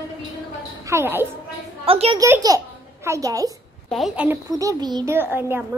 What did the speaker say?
Hi guys. Okay. Hi guys. എന്റെ പുതിയ വീട് എന്റെ അമ്മ.